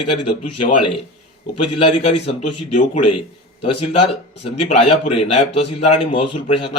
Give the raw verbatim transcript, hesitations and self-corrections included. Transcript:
दत्तू शेवाळे, उपजिल्हाधिकारी संतोषी देवकुळे, तहसीलदार संदीप राजापुरे, नायब तहसीलदार आणि महसूल प्रशासना.